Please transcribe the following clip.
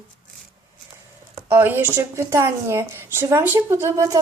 O, i jeszcze pytanie. Czy wam się podoba ta